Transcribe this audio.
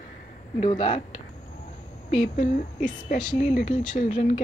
Do that. People, especially little children,